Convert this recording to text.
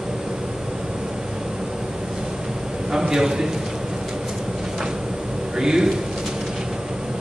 I'm guilty. Are you?